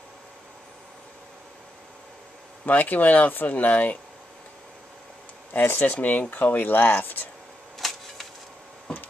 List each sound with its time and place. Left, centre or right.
2.6 s speech: left
5.5 s speech: left
7.8 s a sound: centre